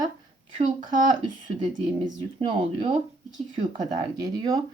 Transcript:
QK üssü dediğimiz yük ne oluyor? 2Q kadar geliyor.